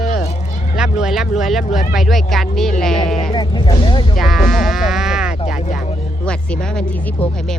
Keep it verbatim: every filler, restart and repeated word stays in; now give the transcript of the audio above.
อร่ำรวยร่ำรวยร่ำรวยไปด้วยกันนี่แหละ จ้าจ้าจ้างวดสิมาวันที่สิบหกให้แม่